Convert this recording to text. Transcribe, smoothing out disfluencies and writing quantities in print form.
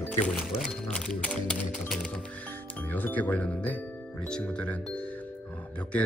몇 개 걸린 거야? 하나, 둘, 셋, 넷, 다섯, 여섯. 저는 6개 걸렸는데 우리 친구들은 몇 개?